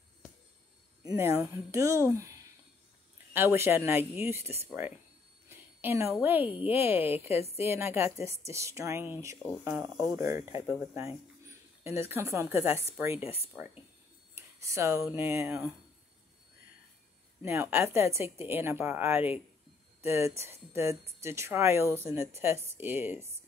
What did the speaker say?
Now, do I wish I not used the spray? In a way, yeah, because then I got this strange odor type of a thing. And this come from because I sprayed that spray. So now after I take the antibiotic, the trials and the test is